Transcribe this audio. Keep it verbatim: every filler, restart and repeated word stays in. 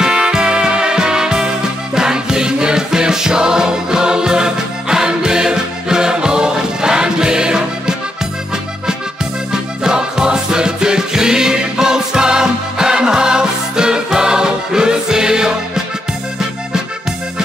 Dan gingen we sjonkelen en wippen op en neer. Daar kostte de kriebels van en had ze wel plezier.